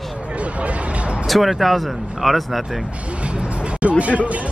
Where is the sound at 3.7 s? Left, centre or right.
Right.